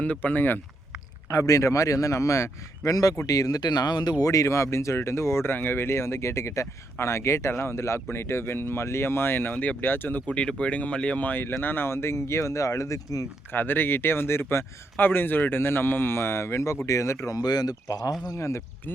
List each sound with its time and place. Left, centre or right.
0.0 s speech: left
1.3 s a man's voice: left
4.2 s speech: left
5.5 s speech: left
10.2 s speech: centre; by 13.2 s left
13.5 s speech: left
14.9 s speech: left
17.3 s speech: left
18.3 s speech: left